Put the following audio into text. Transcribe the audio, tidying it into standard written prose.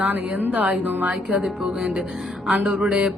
எந்த ஆயுதமும் வாய்க்காதே போகும் என்று ஆண்டவருடைய.